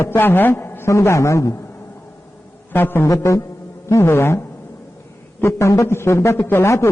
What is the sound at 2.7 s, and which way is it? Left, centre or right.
Speech, left.